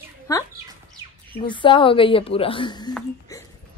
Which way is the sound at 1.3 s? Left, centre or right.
Centre.